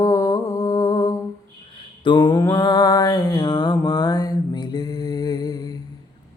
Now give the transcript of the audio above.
তোমায় আমায় মিলে।